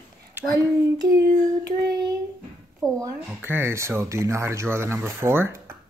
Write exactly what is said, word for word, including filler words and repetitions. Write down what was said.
One, two, three, four. Okay, so do you know how to draw the number four?